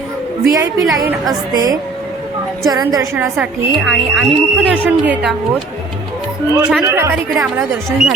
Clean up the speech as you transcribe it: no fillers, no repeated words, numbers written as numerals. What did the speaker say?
VIP line असते चरण दर्शनासाठी आणि आम्ही मुखदर्शन घेत आहोत. छान प्रकारे इकडे आम्हाला दर्शन झालं.